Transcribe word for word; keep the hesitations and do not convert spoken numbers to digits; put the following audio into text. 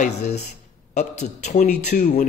Sizes up to twenty-two when.